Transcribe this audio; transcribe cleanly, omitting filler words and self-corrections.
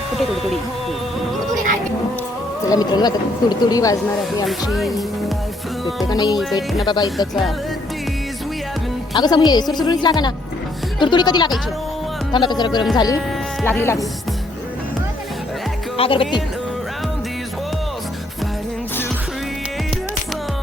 कुठे तुडतुडी? चला मित्रांनो, आता तुडतुडी वाजणार आहे आमची. भेटते का नाही? भेट ना बाबा एकदाचा. अगं समूह, हे सुरसुरीच लागा ना. तुडतुडी कधी लागायची? थांब आता जरा, गरम झाली. लागली लागली अगरबत्ती. Around these walls, fighting to create a song.